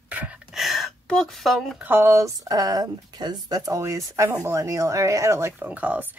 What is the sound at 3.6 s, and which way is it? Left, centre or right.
Speech, right.